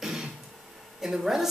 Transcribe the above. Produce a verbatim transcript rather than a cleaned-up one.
In the Renaissance,